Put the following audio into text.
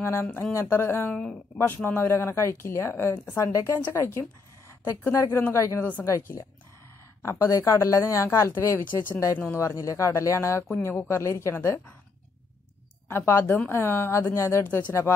അങ്ങനത്തെ ഭക്ഷണമൊന്നും അവരങ്ങനെ കഴിക്കില്ല. സൺഡേ ഒക്കെ ആണെച്ചാൽ കഴിക്കും, തെക്ക് നിരക്കിലൊന്നും കഴിക്കുന്ന ദിവസം കഴിക്കില്ല. അപ്പോൾ അത് കടല ഞാൻ കാലത്ത് വേവിച്ച് വെച്ചിട്ടുണ്ടായിരുന്നു എന്ന് പറഞ്ഞില്ലേ, കടലയാണ് കുഞ്ഞു കുക്കറിൽ ഇരിക്കണത്. അപ്പോൾ അതും ഞാൻ എടുത്ത് വെച്ചിട്ടുണ്ട്. അപ്പോൾ.